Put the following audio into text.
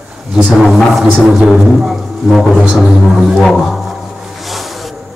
Di sama mag, di sama jëwriñ, moo ko jox sama numéro, mu woo ma.